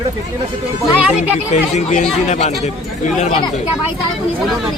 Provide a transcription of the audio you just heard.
नाही, आम्ही फेकली. फेन्सिंग बिन्सिंग नाही बांधतोय, बिल्डर बांधतोय. त्या बाईचं ऐकून हे सगळं.